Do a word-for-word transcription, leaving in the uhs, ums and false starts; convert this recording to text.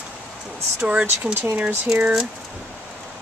Little storage containers here.